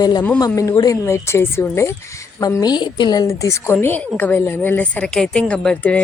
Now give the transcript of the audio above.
వెళ్ళాము. మమ్మీని కూడా ఇన్వైట్ చేసి ఉండే. మమ్మీ పిల్లల్ని తీసుకొని ఇంకా వెళ్ళాను. వెళ్ళేసరికి అయితే ఇంకా బర్త్డే.